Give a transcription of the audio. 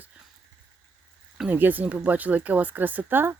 Як я сьогодні побачила, яка у вас красота.